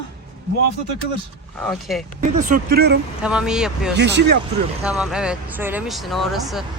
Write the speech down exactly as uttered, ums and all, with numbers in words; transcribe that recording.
Bu hafta takılır. Okey. Bir de söktürüyorum. Tamam, iyi yapıyorsun. Yeşil yaptırıyorum. Tamam, evet, söylemiştin orası.